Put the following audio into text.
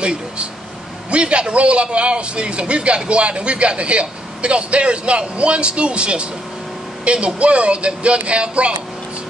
Leaders. We've got to roll up our sleeves and we've got to go out and we've got to help, because there is not one school system in the world that doesn't have problems.